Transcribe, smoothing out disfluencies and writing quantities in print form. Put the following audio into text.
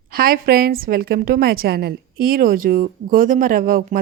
Hi friends, welcome to my channel. ఈరోజు గోధుమ రవ్వ ఉప్మా.